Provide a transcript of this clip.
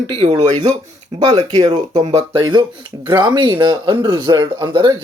75, ಬಾಲಕಿಯರು 95, ಗ್ರಾಮೀಣ ಅನ್ರಿಸರ್ವ್ಡ್ ಅಂದರೆ.